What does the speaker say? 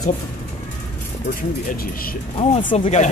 We're trying to be edgy as shit. I want something I